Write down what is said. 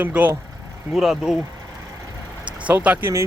Go góra, dół. Są takie miejsca,